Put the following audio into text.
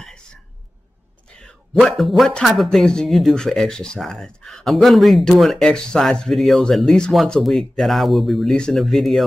What type of things do you do for exercise? I'm going to be doing exercise videos at least once a week that I will be releasing a video.